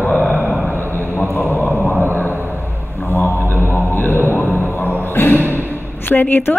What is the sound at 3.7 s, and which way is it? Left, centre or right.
Music, left.